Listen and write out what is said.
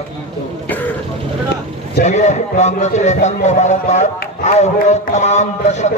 चलिए कांग्रेचुलेशन, मुबारकबाद आए हुए तमाम दर्शकों।